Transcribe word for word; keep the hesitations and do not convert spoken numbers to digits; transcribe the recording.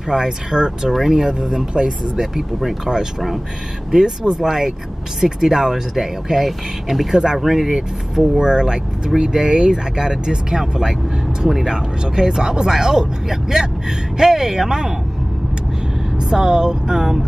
Enterprise, Hertz, or any other than places that people rent cars from. This was like sixty dollars a day, okay? And because I rented it for like three days, I got a discount for like twenty dollars, okay? So I was like, oh, yeah, yeah, hey, I'm on. So um,